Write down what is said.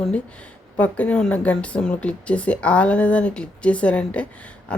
పక్కనే ఉన్న గంట సింబల్ క్లిక్ చేసి ఆల్ అనే దాన్ని క్లిక్ చేశారంటే.